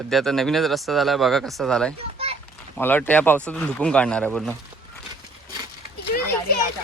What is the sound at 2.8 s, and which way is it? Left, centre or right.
Speech, centre.